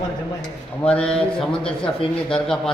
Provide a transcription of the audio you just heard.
અમારે સમંદર શાહ પીરની દરગાહ.